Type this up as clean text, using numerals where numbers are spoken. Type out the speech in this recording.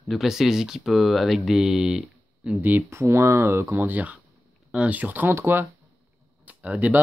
De classer les équipes avec des points, comment dire, 1 sur 30 quoi. Débat.